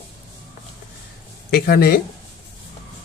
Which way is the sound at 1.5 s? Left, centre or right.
Left.